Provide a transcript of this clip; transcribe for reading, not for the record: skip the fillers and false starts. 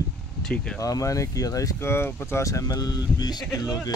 ठीक है। हाँ, मैंने किया था इसका 50 ml 20 kilo के।